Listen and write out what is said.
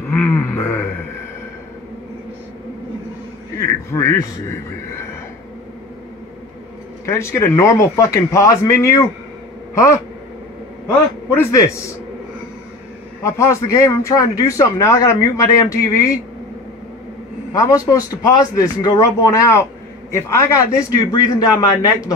Can I just get a normal fucking pause menu? Huh? Huh? What is this? I paused the game. I'm trying to do something. Now I got to mute my damn TV? How am I supposed to pause this and go rub one out if I got this dude breathing down my neck the